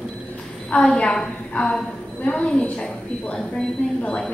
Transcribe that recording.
Yeah. We don't really need to check people in for anything, but like.